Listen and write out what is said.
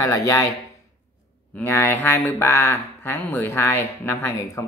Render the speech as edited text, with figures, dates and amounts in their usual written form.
Hay là giây. Ngày 23 tháng 12 năm.